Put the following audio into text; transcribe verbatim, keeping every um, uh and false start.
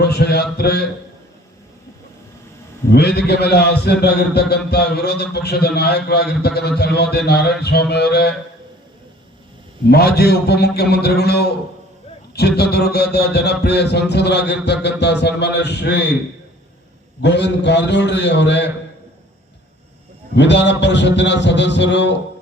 ಯಾತ್ರೆ ವೇದಿಕೆ ಮೇಲೆ ಆಸೀನರಾಗಿರ್ತಕ್ಕಂಥ ವಿರೋಧ ಪಕ್ಷದ ನಾಯಕರಾಗಿರ್ತಕ್ಕಂಥ ಚಲವಾದಿ ನಾರಾಯಣ ಸ್ವಾಮಿ ಅವರೇ, ಮಾಜಿ ಉಪಮುಖ್ಯಮಂತ್ರಿಗಳು, ಚಿತ್ರದುರ್ಗದ ಜನಪ್ರಿಯ ಸಂಸದರಾಗಿರ್ತಕ್ಕಂಥ ಸನ್ಮಾನ್ಯ ಶ್ರೀ ಗೋವಿಂದ ಕಾರಜೋಳರಿ ಅವರೇ, ವಿಧಾನ ಪರಿಷತ್ತಿನ ಸದಸ್ಯರು.